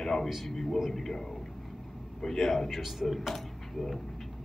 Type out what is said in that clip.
I'd obviously be willing to go. But yeah, just the.